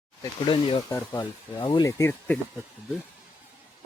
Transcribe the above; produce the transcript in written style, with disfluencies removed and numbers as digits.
ಕುಡೊಂಜಿ water falls ಅವುಲೆ ತಿರ್ತ್ ಬತ್ತುದು.